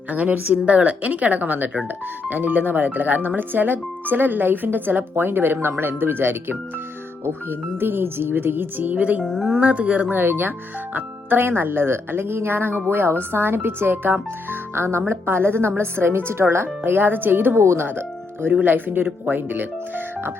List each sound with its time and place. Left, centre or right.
0.1 s speech: right
7.8 s speech: right
9.2 s speech: centre
9.5 s speech: right
10.1 s speech: right
14.9 s speech: right
17.6 s speech: right